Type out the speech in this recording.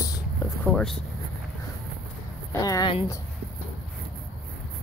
Of course. And.